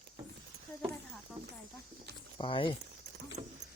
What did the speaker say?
เธอจะไปผากองไก่ปะ ไป